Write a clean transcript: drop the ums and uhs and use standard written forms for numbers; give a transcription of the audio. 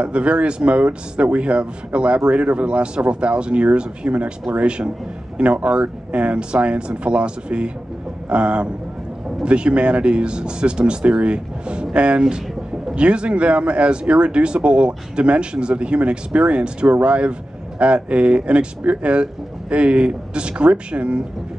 The various modes that we have elaborated over the last several thousand years of human exploration, you know, art and science and philosophy, the humanities, systems theory, and using them as irreducible dimensions of the human experience to arrive at a description.